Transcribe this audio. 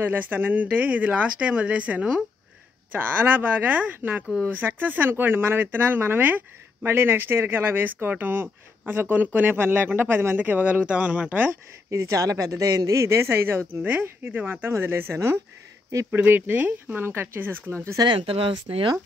వదిలేస్తానండి. ఇది last time వదిలేసాను, చాలా బాగా నాకు సక్సెస్ అనుకోండి. మన విత్తనాలు మనమే మళ్ళీ నెక్స్ట్ ఇయర్కి అలా వేసుకోవటం, అసలు కొనుక్కునే పని లేకుండా 10 మందికి ఇవ్వగలుగుతాం అనమాట. ఇది చాలా పెద్దదైంది, ఇదే సైజు అవుతుంది. ఇది మాత్రం వదిలేసాను. ఇప్పుడు వీటిని మనం కట్ చేసేసుకుందాం. చూసారా ఎంత బాగా వస్తున్నాయో.